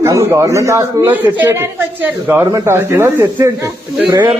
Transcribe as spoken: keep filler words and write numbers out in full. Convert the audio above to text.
అసలు గవర్నమెంట్ హాస్పిటల్లో చర్చ ఏంటి? చేయడానికి వచ్చారు. గవర్నమెంట్ హాస్పిటల్లో చర్చ ఏంటి? ప్రేయర్.